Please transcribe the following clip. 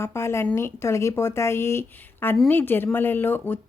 పాపాలన్నీ తొలగిపోతాయి. అన్ని జన్మలలో.